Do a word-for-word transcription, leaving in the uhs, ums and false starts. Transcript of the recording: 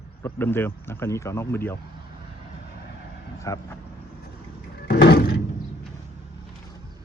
รถเดิมๆนะคันนี้เก่านอกมือเดียว นะครับ